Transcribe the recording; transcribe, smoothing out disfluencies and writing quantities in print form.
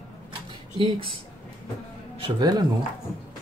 X שווה לנו.